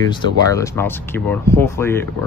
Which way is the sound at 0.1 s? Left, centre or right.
Centre.